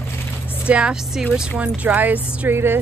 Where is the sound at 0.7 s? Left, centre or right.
Centre.